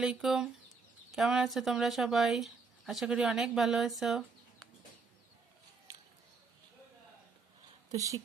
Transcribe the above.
আলাইকুম, কেমন আছো তোমরা সবাই? আশা করি অনেক ভালো আছো। তো।